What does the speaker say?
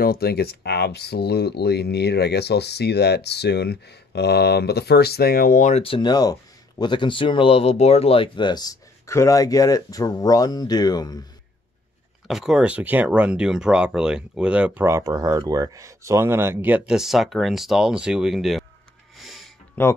Don't think it's absolutely needed. I guess I'll see that soon. But the first thing I wanted to know, with a consumer level board like this, could I get it to run Doom? Of course, we can't run Doom properly without proper hardware. So I'm going to get this sucker installed and see what we can do. No.